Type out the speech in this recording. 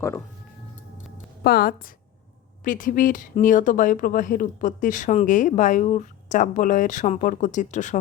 করো। 5, পৃথিবীর নিয়ত বায়ুপ্রবাহের উৎপত্তির সঙ্গে বায়ুর চাপ বলয়ের সম্পর্ক চিত্রসহ।